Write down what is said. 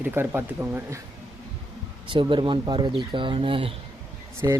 இருக்கார், பார்த்துக்கோங்க. சிவபெருமான் பார்வதிக்கான.